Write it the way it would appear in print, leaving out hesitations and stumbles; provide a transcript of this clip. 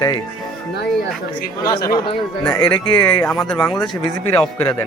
তাই না, এটা কি আমাদের বাংলাদেশে বিজেপিরা অফ করে দেয়?